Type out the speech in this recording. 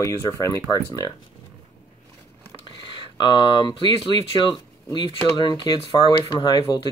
User-friendly parts in there. Please leave children, kids far away from high voltage.